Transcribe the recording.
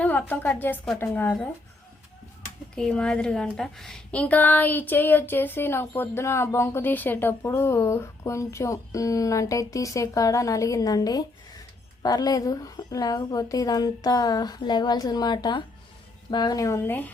మొత్తం కట్ చేసుకోవటం కాదు, ఈ మాదిరిగా అంట. ఇంకా ఈ చెయ్యి వచ్చేసి నాకు పొద్దున బొంకు తీసేటప్పుడు కొంచెం అంటే తీసే కాడ నలిగిందండి. పర్లేదు, లేకపోతే ఇదంతా లేవాల్సిన మాట, బాగానే ఉంది.